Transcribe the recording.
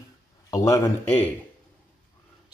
11A.